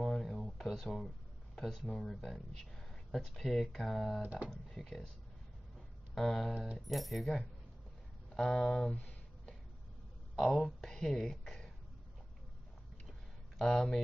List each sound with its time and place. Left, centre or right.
0.0 s speech: centre
4.2 s speech: right
4.5 s speech: centre
6.1 s speech: centre
10.3 s speech: centre
13.6 s speech: centre